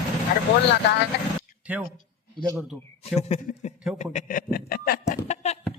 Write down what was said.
अरे बोल ना काय. ठेव, उद्या करतो. ठेव ठेव फोन.